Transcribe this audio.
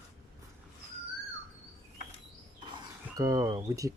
แล้วก็วิธี